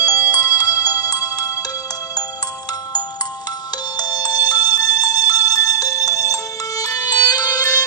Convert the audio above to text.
(no speech)